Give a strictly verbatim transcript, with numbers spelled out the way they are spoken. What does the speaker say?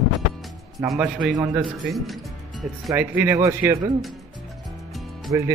Number showing on the screen. It's slightly negotiable. We'll